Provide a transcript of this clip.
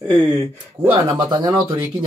Kuaga na matanya no tũrĩkinya.